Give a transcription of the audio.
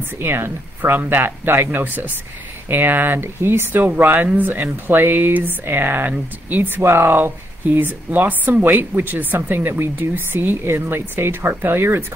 In from that diagnosis. And he still runs and plays and eats well. He's lost some weight, which is something that we do see in late stage heart failure. It's